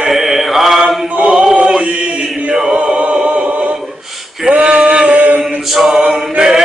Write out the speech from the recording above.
안 보이며 금성.